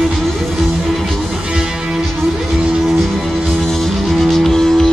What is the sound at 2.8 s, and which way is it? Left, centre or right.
Music, centre.